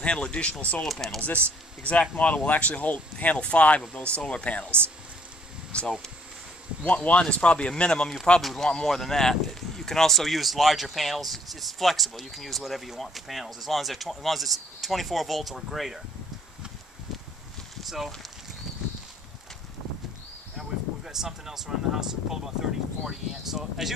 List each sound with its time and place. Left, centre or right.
0.0 s speech: left
8.4 s speech: centre
17.7 s a sound: centre
20.5 s speech: centre